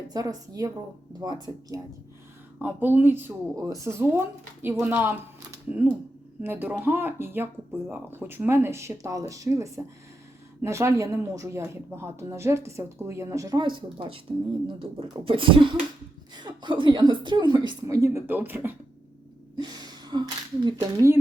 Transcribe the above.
Зараз євро 25. Полуницю сезон, і вона, ну, недорога, і я купила. Хоч у мене ще та лишилася. На жаль, я не можу ягід багато нажертися. От коли я нажираюсь, ви бачите, мені недобре робиться. Коли я не стримуюсь, мені недобре. Вітаміни.